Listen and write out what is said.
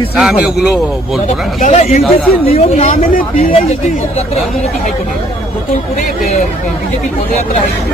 না, আমি ওগুলো বলবো না। দাদা, ইউজিসির নিয়ম না মেনে পিএইচডি অনুমতি হাইকোর্টে, বোতলপুরে বিজেপির পদযাত্রা।